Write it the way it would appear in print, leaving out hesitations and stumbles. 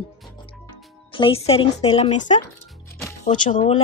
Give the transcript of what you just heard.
Place settings de la mesa, $8.